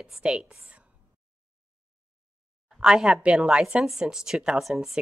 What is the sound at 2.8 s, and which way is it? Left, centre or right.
Speech, centre.